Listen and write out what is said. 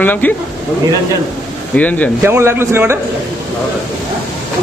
নাম কি? নিরঞ্জন। নিরঞ্জন। কেমন লাগলো সিনেমাটা?